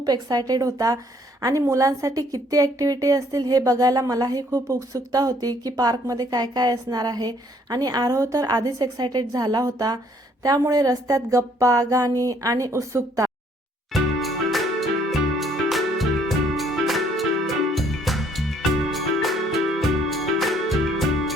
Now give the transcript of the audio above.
Excited होता आणि मुलांसाठी किती ॲक्टिव्हिटी असतील हे बघायला मलाही खूप उत्सुकता होती की पार्कमध्ये काय काय असणार आहे. आणि आरोह तर आधीच एक्सायटेड झाला होता, त्यामुळे रस्त्यात गप्पा, गाणी आणि उत्सुकता.